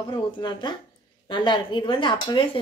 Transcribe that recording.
அப்புறம் ஊற்றினா தான் நல்லாயிருக்கும். இது வந்து அப்போவே.